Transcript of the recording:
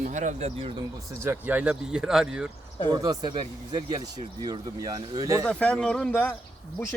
Herhalde diyordum bu sıcak yayla bir yer arıyor. Evet. Orada belki güzel gelişir diyordum yani. Öyle. Burada Fernor'un da bu